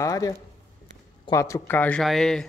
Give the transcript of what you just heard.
Área. 4K já é.